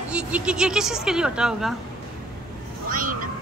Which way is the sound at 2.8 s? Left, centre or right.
Right.